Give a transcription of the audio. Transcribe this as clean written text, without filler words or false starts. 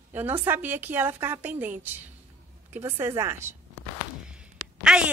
Eu não sabia que ela ficava pendente. O que vocês acham? Aí,